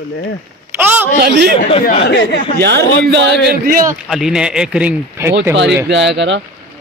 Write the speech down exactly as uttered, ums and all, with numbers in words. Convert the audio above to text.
अली यार रिंग जाया कर दिया। अली ने एक रिंग फेंकते हुए जाया करा।